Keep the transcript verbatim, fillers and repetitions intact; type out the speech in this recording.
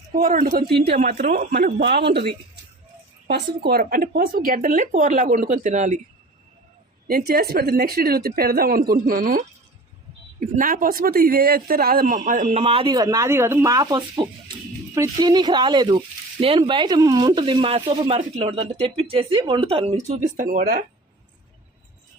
కూర వండుకొని తింటే మాత్రం మనకు బాగుంటుంది. పసుపు కూర అంటే పసుపు గడ్డల్ని కూరలాగా వండుకొని తినాలి. నేను చేసి పెడతాను, నెక్స్ట్ వీడియో పెడదాం అనుకుంటున్నాను. ఇప్పుడు నా పసుపు అయితే ఇదే అయితే రాదు, మాది కాదు, నాది కాదు, మా పసుపు. ఇప్పుడు తినికి రాలేదు. నేను బయట ఉంటుంది, మా సూపర్ మార్కెట్లో ఉంటుంది, అంటే తెప్పించేసి వండుతాను, మీకు చూపిస్తాను కూడా.